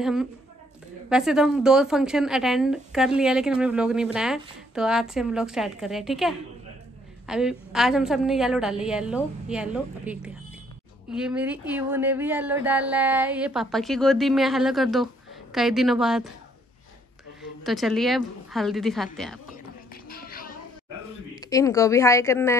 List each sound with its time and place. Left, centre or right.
0.0 s speech: centre
17.4 s a woman's voice: centre
20.1 s music: left
21.4 s a woman's voice: centre